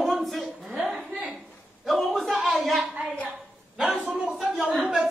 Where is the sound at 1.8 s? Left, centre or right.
Centre.